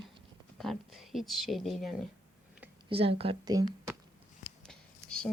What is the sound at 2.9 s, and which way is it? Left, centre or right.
Speech, centre.